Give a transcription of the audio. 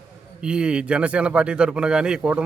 ఈ జనసేన పార్టీ తరఫున కానీ, ఈ కూటమి.